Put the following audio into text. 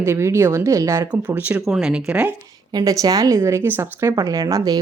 இந்த வீடியோ வந்து எல்லாருக்கும் பிடிச்சிருக்கும்னு நினைக்கிறேன். என்னோடய சேனல் இது வரைக்கும் சப்ஸ்கிரைப் பண்ணலைன்னா தயவு.